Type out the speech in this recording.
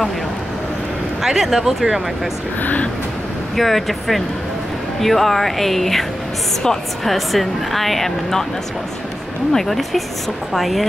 You know. I did level 3 on my first trip. You're different. You are a sports person. I am not a sports person. Oh my god, this place is so quiet.